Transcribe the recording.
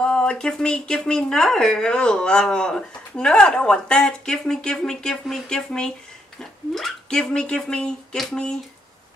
Give me, give me, no. No, I don't want that. Give me, give me, give me, give me. No. Give me, give me, give me.